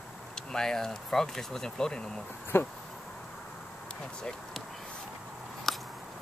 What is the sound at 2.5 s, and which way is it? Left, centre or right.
Speech, left.